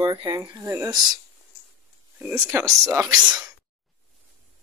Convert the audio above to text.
Working. I think this kind of sucks.